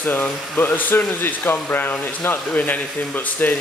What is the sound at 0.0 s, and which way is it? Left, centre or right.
Speech, left.